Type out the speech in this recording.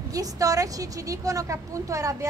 Gli storici ci dicono che appunto era